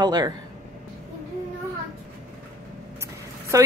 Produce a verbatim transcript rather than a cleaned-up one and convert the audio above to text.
Color. You do know how to. So.